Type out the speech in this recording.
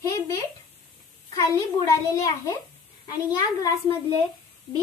हे beat खाली बुडालेले आहे आणि या ग्लासमधले.